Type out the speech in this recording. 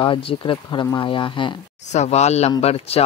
का जिक्र फरमाया है। सवाल नंबर 4।